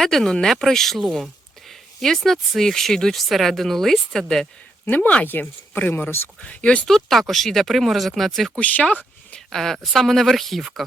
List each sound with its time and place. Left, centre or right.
0.0 s speech: centre
1.1 s a sound: centre
2.6 s speech: centre
4.9 s speech: left
6.4 s speech: left
6.8 s speech: centre
8.5 s speech: left
9.5 s speech: centre